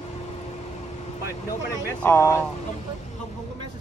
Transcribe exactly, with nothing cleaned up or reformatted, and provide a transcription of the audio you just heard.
But nobody message Oh. us. Không, không, không có message.